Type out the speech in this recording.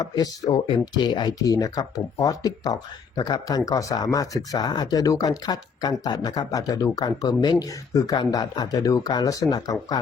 SOMJIT นะครับผมออส TikTok นะครับท่านก็สามารถศึกษาอาจจะดูการคัดการตัดนะครับ อาจจะดูการ permanent คือการดัดอาจจะดูการลักษณะของการ